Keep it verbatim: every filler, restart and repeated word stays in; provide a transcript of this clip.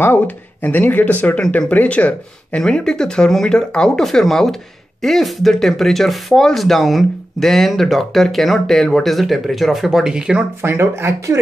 Mouth, and then you get a certain temperature. And when you take the thermometer out of your mouth, if the temperature falls down, then the doctor cannot tell what is the temperature of your body. He cannot find out accurately.